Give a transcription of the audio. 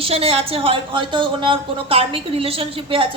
আছে, হয়তো ওনার কোনো কার্মিক রিলেশনশিপে আছে।